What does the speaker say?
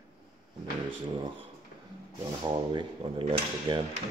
And there's a little hallway on the left again.